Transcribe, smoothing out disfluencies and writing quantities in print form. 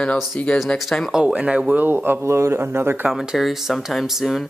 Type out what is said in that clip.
And I'll see you guys next time. Oh, and I will upload another commentary sometime soon.